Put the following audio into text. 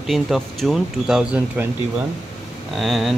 14th of June 2021, and